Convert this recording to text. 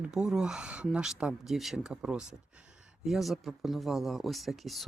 Підбору на штамп дівчинка просить. Я запропонувала ось такі.